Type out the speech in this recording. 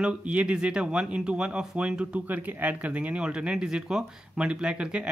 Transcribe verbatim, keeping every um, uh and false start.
लोग ये डिजिट है one into one और four into two करके ऐड कर देंगे, यानी ऑल्टरनेट डिजिट को मल्टीप्लाई करके।